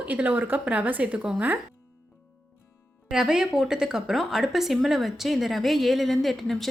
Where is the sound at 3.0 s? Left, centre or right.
Centre.